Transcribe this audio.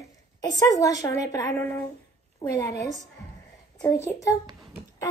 It says Lush on it, but I don't know where that is. It's really cute though.